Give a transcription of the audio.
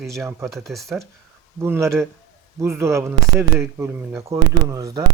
Patatesler. Bunları buzdolabının sebzelik bölümüne koyduğunuzda.